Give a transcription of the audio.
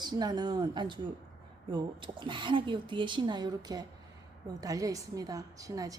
신화는 아주 요 조그만하게 요 뒤에 신화 요렇게 요 달려 있습니다. 신화.